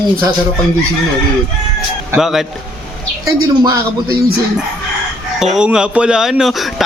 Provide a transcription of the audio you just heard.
Sasarap ang gising mo. Di Bakit? Eh, hindi naman makakapunta yung isa eh. Oo nga pala, ano.